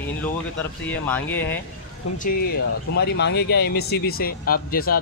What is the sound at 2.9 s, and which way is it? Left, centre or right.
Speech, left.